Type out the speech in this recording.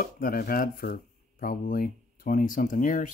That I've had for probably 20 something years.